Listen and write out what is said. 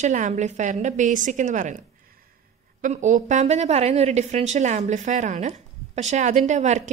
ആംപ്ലിഫയറിന്റെ ബേസിക് എന്ന് പറയുന്നത്. അപ്പം ഓപ്പാമ്പ് എന്ന് പറയുന്ന ഒരു ഡിഫറൻഷ്യൽ ആംപ്ലിഫയർ ആണ്. പക്ഷേ അതിന്റെ വർക്കിംഗ്